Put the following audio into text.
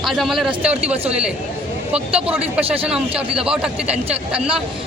आज आम्हाला रस्त्यावरती बसवलेलं आहे. फक्त पोलीस प्रशासन आमच्यावरती दबाव टाकते. त्यांना.